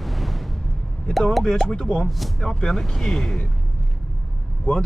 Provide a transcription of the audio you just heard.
Então é um ambiente muito bom. É uma pena que quando